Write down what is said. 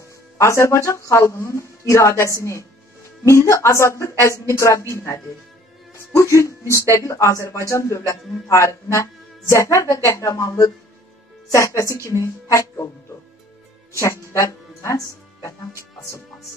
Azərbaycan xalqının iradəsini, milli azadlıq əzmini qıra bilmədi. Bu gün müstəqil Azərbaycan dövlətinin tarixinə zəfər və qəhrəmanlıq səhifəsi kimi həkk olundu. Şəhidlər ölməz, vətən basılmaz.